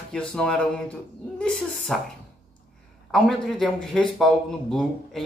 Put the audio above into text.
Que isso não era muito necessário. Aumento de tempo de respawn no Blue em